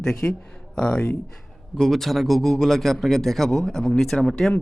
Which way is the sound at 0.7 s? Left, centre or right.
Left.